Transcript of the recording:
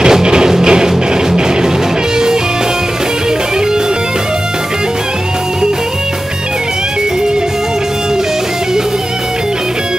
(no speech)